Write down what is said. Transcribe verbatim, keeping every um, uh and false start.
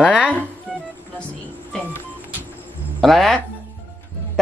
อะไรนะ Plus eight, ten. อะไรนะ